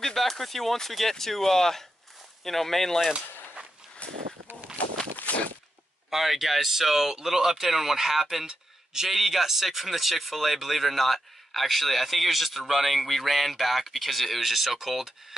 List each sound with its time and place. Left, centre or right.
0.0 s speech: centre
4.8 s walk: left
5.3 s a sound: left
6.0 s speech: centre